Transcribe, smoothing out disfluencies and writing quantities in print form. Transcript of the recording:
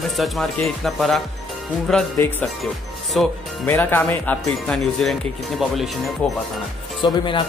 में सर्च मार के इतना पूरा देख सकते हो। सो मेरा काम है आपको इतना न्यूजीलैंड की कितनी पॉपुलेशन है वो बताना। सो अभी मैंने।